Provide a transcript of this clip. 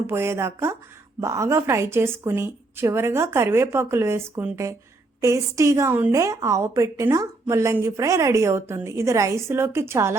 పోయేదాకా బాగా ఫ్రై చేసుకుని చివరగా కరివేపాకులు వేసుకుంటే టేస్టీగా ఉండే ఆవపెట్టిన ముల్లంగి ఫ్రై రెడీ అవుతుంది. ఇది రైస్లోకి చాలా